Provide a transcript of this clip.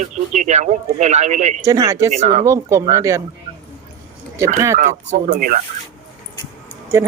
70 เจ๊แดงวงกลมหลายๆ ไว้เลย 75 70 วงกลมนะเดือน 75 70 ครับ วงตัวนี้ล่ะ